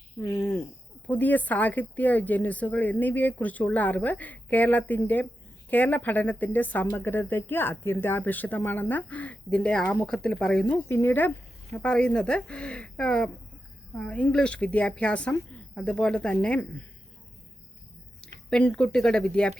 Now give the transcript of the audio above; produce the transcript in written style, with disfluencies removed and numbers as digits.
പുതിയ സാഹിത്യ ജനുസുകൾ എന്നിവയെക്കുറിച്ചുള്ള അറിവ് കേരള പഠനത്തിന്റെ സമഗ്രതയ്ക്ക് അത്യന്താപേക്ഷിതമാണെന്ന് ഇതിന്റെ ആമുഖത്തിൽ പറയുന്നു. പിന്നീട് പറയുന്നത് ഇംഗ്ലീഷ് വിദ്യാഭ്യാസം, അതുപോലെ തന്നെ പെൺകുട്ടികളുടെ വിദ്യാഭ്യാസം.